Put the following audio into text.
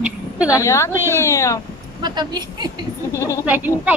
Yummy! Matamis.